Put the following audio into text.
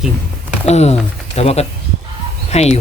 ริง เออ แต่ว่าก็ให้